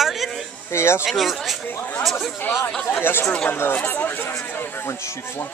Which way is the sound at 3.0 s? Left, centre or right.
Left.